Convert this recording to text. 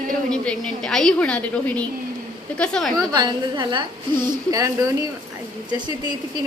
Rohini pregnant आहे, आई होणार आहे रोहिणी, तर कसं वाटतं? खूप आनंद झाला, कारण दोन्ही जशी ती इतकी.